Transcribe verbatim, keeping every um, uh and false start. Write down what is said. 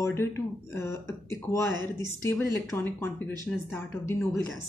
Order to uh, acquire the stable electronic configuration as that of the noble gas.